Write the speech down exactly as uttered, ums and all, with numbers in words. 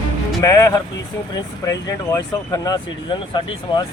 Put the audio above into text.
میں Harpreet Singh prince, President, Voice of Khanna Citizen. ساڈی سماج۔